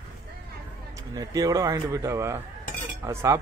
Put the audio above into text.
நெட்டியை கூட வாங்கிட்டு போயிட்டாவா? அது.